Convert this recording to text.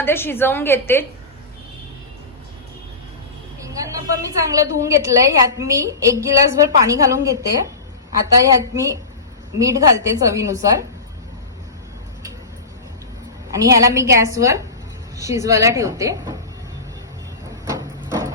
मध्ये शिजवून घेते. शेंगांना पण मी चांगलं धुवून घेतलंय. ह्यात मी एक गिलासभर पाणी घालून घेते. आता ह्यात मी मीठ घालते चवीनुसार आणि ह्याला मी गॅसवर शिजवायला ठेवते.